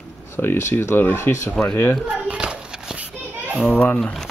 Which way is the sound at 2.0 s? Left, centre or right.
Centre.